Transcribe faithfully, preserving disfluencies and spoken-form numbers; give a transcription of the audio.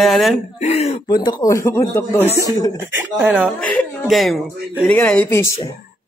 Ano? Puntok uno, puntok dos. Ano? Game. Pili ka na, ipis.